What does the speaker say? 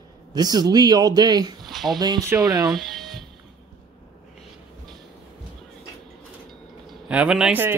This is Lee all day. All day in Showdown. Have a nice day.